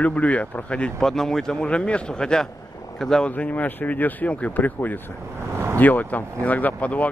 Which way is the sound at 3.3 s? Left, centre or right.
Left.